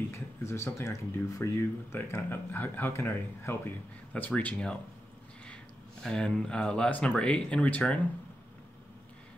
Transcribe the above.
Is there something I can do for you? How can I help you? That's reaching out. And last, number 8, in return.